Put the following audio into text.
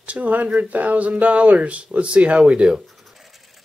$200,000. Let's see how we do.